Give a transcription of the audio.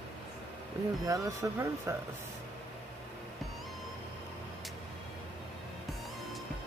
We have got us a princess.